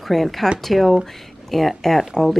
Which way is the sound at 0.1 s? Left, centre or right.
Centre.